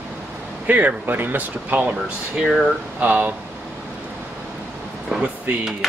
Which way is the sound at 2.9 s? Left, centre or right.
Right.